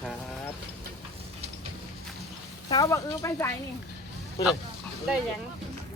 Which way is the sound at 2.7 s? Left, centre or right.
Centre.